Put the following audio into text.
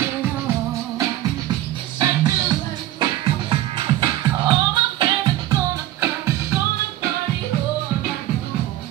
Yes, I do. All my friends are gonna come, gonna party all night long.